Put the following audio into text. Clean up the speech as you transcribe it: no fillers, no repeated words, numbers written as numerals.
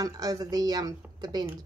Over the bend.